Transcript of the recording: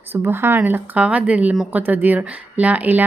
சுப்ஹானல் காதிரில் முக்ததிர். லா.